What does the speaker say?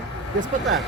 তেজপাতা?